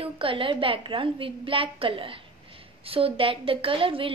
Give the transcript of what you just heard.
To color background with black color so that the color will